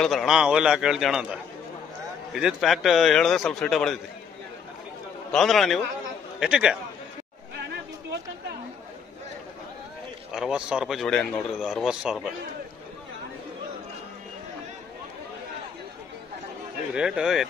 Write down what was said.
ಹೇಳ್ತಾರೆ ಅಣ್ಣ ಅವೆಲ್ಲ ಯಾಕೆ ಹೇಳ್ತಿ ಅಣ್ಣ ಅಂತ. ಇದ್ದಿದ್ದು ಫ್ಯಾಕ್ಟ್ ಹೇಳಿದ್ರೆ ಸ್ವಲ್ಪ ಸೀಟ ಬರ್ತೈತಿ. ತಗೊಂಡ್ರಣ್ಣ ನೀವು ಎಷ್ಟಕ್ಕೆ? 60,000 ರೂಪಾಯಿ ಜೋಡಿ ಅಂತ ನೋಡ್ರಿ ಇದು, 60,000 ರೂಪಾಯಿ. ಈಗ ರೇಟ್.